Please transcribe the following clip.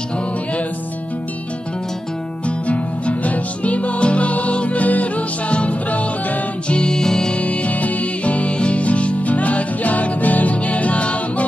Jest. Lecz mimo to wyruszam w drogę dziś, tak jakby mnie na